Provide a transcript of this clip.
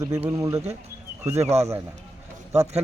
বিপুল মণ্ডলকে খুঁজে পাওয়া যায় না। তৎক্ষণাৎ।